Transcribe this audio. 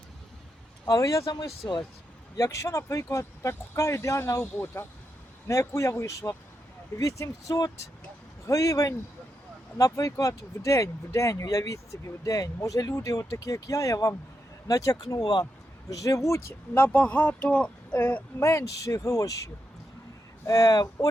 Але я замислилась, якщо, наприклад, така ідеальна робота, на яку я вийшла, 800 гривень, наприклад, в день, уявіть собі, в день. Може, люди, от такі, як я вам натякнула, живуть набагато менші гроші. От.